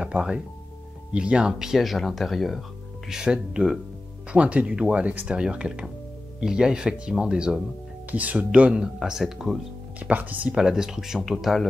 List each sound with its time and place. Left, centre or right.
0.0 s speech: centre
1.5 s speech: centre
9.9 s speech: right
10.5 s speech: centre